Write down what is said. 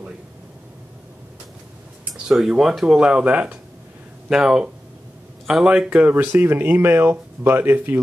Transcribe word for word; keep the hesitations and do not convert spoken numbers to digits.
So you want to allow that. Now, I like uh, receive an email, but if you